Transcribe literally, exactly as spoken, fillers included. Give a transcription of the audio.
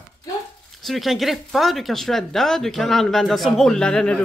Så du kan greppa, du kan shredda, du kan använda som hållare när du.